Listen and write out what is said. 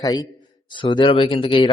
খাই। সৌদি আরবে কিন্তু এই।